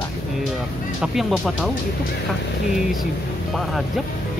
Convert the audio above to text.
Iya. Tapi yang Bapak tahu itu kaki si Pak Rajab.